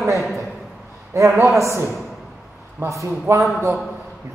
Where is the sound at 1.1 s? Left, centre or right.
Right.